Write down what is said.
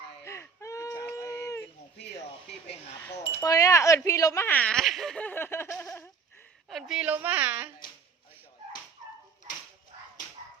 พี่ชาไปเป็นห่วงพี่เหรอพี่ไปหาพ่อ วันนี้เอิญพี่ลบมาหา เอิญพี่ลบมาหา อะไรจอย